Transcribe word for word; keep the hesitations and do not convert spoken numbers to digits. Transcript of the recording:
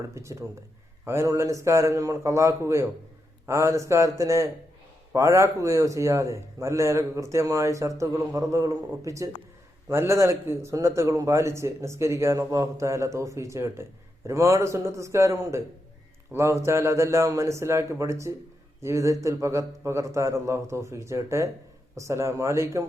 പഠിപ്പിച്ചിട്ടുണ്ട്. അങ്ങനെയുള്ള നിസ്കാരം നമ്മൾ ഖളാക്കുകയോ ആ നിസ്കാരത്തിനെ പാഴാക്കുകയോ ചെയ്യാതെ നല്ല നിലക്ക് കൃത്യമായ ഷർത്തുകളും ഫർളുകളും ഒപ്പിച്ച് നല്ല നിലക്ക് സുന്നത്തുകളും പാലിച്ച് നിസ്കരിക്കാൻ അള്ളാഹു താല തൗഫീഖ് ചെയ്യട്ടെ. ഒരുപാട് സുന്നത്ത് നിസ്കാരമുണ്ട്. അള്ളാഹു താല അതെല്ലാം മനസ്സിലാക്കി പഠിച്ച് ജീവിതത്തിൽ പകർ പകർത്താൻ അള്ളാഹു തൗഫീഖ് ചെയ്യട്ടെ. അസ്സലാമു അലൈക്കും.